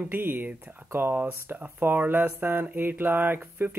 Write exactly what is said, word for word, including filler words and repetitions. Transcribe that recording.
Teeth cost for less than eight lakh fifty.